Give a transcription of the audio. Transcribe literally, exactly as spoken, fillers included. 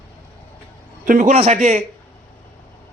तुम्ही कोणासाठी आहे?